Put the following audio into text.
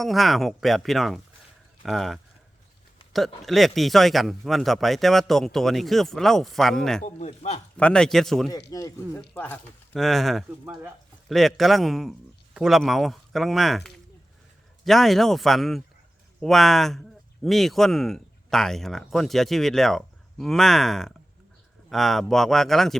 2568 พี่น้อง เลขตีซ้อยกันวันต่อไป แต่ว่าตรงตัวนี่คือเล่าฝันเนี่ย ผมมืดมา ฝันได้70 เลขใหญ่กูทึกฟ้า อ่าฮะ ขึ้นมาแล้ว เลขกำลังผู้รับเหมากำลังมา ยายเล่าฝันว่ามีคนตายหั่นล่ะคนเสียชีวิตแล้ว มาบอกว่ากำลังสิ